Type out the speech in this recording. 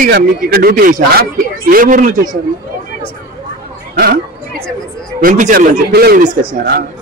మీకు ఇక్కడ డ్యూటీ చేశారా? ఏ ఊరు నుంచి వచ్చారు? పంపించారు నుంచి పిల్లలు తీసుకొచ్చారా?